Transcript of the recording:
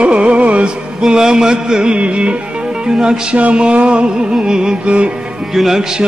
Dost bulamadım. Gün akşam oldu, gün akşam.